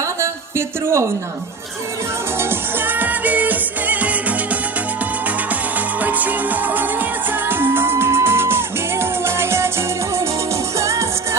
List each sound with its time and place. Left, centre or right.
0.0 s a sound: right
2.4 s music: right
6.0 s music: right